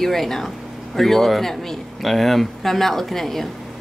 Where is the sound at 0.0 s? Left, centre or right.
Centre.